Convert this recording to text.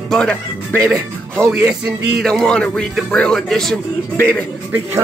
Butter, baby. Oh yes indeed, I want to read the Braille edition, baby, because.